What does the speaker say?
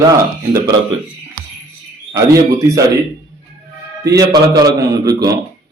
தான் இந்த பிறப்பு. அதிக புத்திசாலி, தீய பழக்க வழக்கங்கள் இருக்கும்.